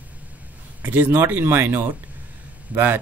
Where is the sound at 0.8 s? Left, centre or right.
Right.